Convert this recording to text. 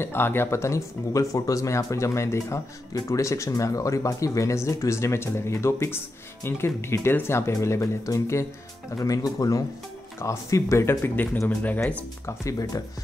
आ गया, पता नहीं गूगल फोटोज़ में यहाँ पर जब मैं देखा तो ये टुडे सेक्शन में आ गया और ये बाकी वेडनेसडे ट्यूसडे में चले गए। ये दो पिक्स इनके डिटेल्स यहाँ पे अवेलेबल है। तो इनके अगर मैं इनको खोलूँ काफ़ी बेटर पिक देखने को मिल रहा है गाइस, काफ़ी बेटर।